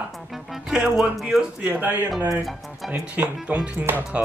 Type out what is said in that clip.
แค่วันเดียวเสียได้ยังไงอันนี้ทิ้งต้องทิ้งนะครับ